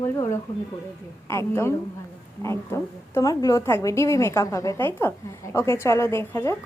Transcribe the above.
বলবে ওরকমই করে দিও। একদম। একদম তোমার গ্লো থাকবে, ডিবি মেকআপ হবে, তাই তো? ওকে, চলো দেখা যাক।